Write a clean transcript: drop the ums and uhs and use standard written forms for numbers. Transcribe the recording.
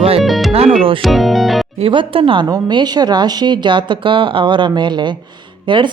ನಾನು ರೋಶ್ನಿ. ಇವತ್ತು ನಾನು ಮೇಷ ರಾಶಿ ಜಾತಕ ಅವರ ಮೇಲೆ.